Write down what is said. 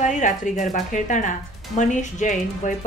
रात्री गरबा खेळताना मनीष जैन वय.